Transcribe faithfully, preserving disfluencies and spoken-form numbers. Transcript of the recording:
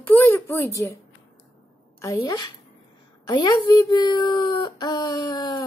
Пусть будет. А я, а я выберу... А...